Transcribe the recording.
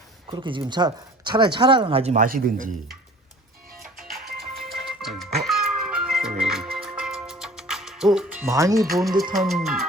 그렇게 지금 차라리 자랑을 하지 마시든지. 많이 본 듯한.